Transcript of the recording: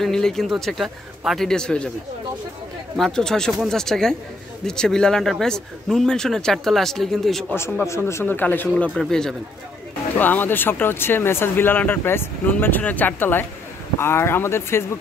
নিলেই কিন্তু হচ্ছে একটা পার্টি ড্রেস হয়ে যাবে। মাত্র 650 টাকায় দিচ্ছে বিলাল এন্টারপ্রাইজ। নুন মেনশনের চারতলা আসলে কিন্তু এই অসম্ভব সুন্দর সুন্দর কালেকশনগুলো আপনারা পেয়ে যাবেন। তো আমাদের শপটা হচ্ছে মেসার্স বিলাল এন্টারপ্রাইজ, নুন মেনশনের চারতলায়। আর আমাদের ফেসবুক